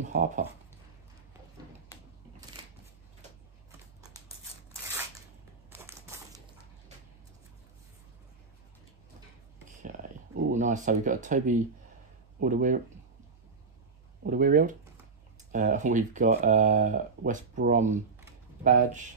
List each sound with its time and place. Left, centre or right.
0.0 s speech: right
5.7 s a sound: centre
10.3 s speech: right
14.2 s speech: right